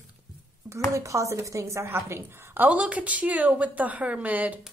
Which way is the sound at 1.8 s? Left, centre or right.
Right.